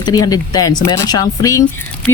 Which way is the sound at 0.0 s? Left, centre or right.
Centre.